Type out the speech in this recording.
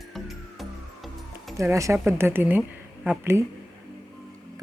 तर अशा पद्धतीने आपली.